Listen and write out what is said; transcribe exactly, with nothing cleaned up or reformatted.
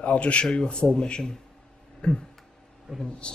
I'll just show you a full mission. We can